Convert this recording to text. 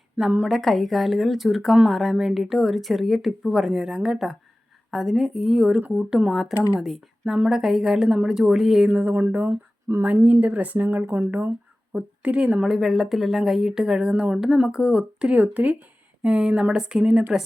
നമ്മുടെ കൈകാലുകൾ ചുരുക്കം മാറാൻ വേണ്ടിയിട്ട് ഒരു ചെറിയ ടിപ്പ് പറഞ്ഞു തരാം കേട്ടോ. അതിന് ഈ ഒരു കൂട്ട് മാത്രം മതി. നമ്മുടെ കൈകാല് നമ്മൾ ജോലി ചെയ്യുന്നത് കൊണ്ടും മഞ്ഞിന്റെ പ്രശ്നങ്ങൾ കൊണ്ടും ഒത്തിരി നമ്മൾ ഈ വെള്ളത്തിലെല്ലാം കൈയിട്ട് കഴുകുന്നത് കൊണ്ട് നമുക്ക് ഒത്തിരി ഒത്തിരി നമ്മുടെ സ്കിന്നിന് പ്രശ്നം.